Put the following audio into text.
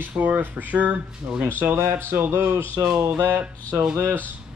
For us for sure. We're gonna sell that, sell those, sell that, sell this.